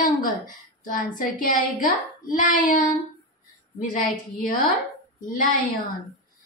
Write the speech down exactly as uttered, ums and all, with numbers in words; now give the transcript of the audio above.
Jungle. तो answer क्या आएगा? Lion. We write here lion.